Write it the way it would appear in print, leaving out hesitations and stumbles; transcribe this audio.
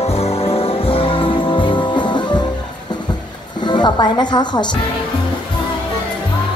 ต่อไปนะคะขอ